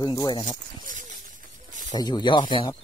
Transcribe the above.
ผึ้งด้วยนะครับ แต่อยู่ยอดนะครับ